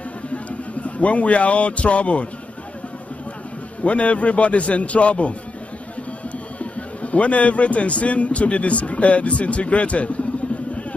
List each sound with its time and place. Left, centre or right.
0.3 s speech: left
3.8 s a man's voice: left
6.6 s a man's voice: left